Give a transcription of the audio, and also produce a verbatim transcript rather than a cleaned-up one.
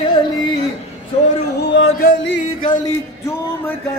अली, शोर हुआ गली गली झूम कर।